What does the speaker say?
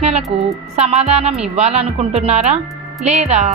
ప్రశ్నలకు సమాధానం ఇవ్వాలనుకుంటున్నారా లేదా?